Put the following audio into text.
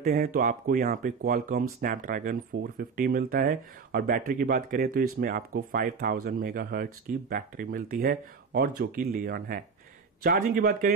हैं तो आपको यहाँ पे Qualcomm Snapdragon 450 मिलता है और बैटरी की बात करें तो इसमें आपको 5000 मेगाहर्ट्ज की बैटरी मिलती है और जो कि लियन है। चार्जिंग की बात करें।